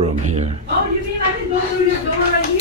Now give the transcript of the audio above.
Room here. Oh, you mean I can go through your door right here?